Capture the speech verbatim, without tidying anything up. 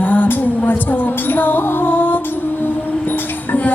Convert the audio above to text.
มัวชมน้อง